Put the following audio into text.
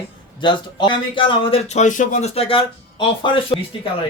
Just আগামীকাল আমাদের 650 টাকার অফারে 20টি কালার।